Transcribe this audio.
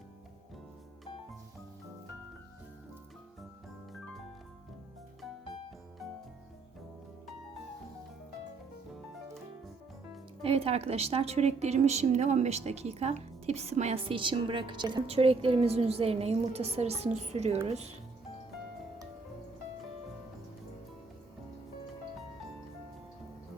Evet arkadaşlar, çöreklerimi şimdi 15 dakika tepsi mayası için bırakacağım. Çöreklerimizin üzerine yumurta sarısını sürüyoruz.